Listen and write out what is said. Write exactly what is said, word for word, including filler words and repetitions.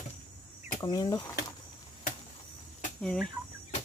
Está comiendo. Mire.